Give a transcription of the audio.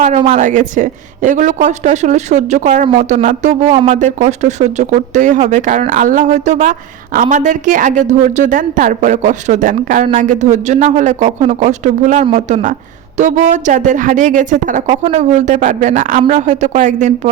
আরও মারা গেছে। এগুলো কষ্ট আসলে সহ্য করার মতো না, তবুও আমাদের কষ্ট সহ্য করতেই হবে, কারণ আল্লাহ হয়তো বা আমাদেরকে আগে ধৈর্য দেন, তারপরে কষ্ট দেন। কারণ আগে ধৈর্য না হলে কখনো কষ্ট ভোলার মতো না। তবুও যাদের হারিয়ে গেছে তারা কখনো ভুলতে পারবে না। আমরা হয়তো কয়েকদিন পর।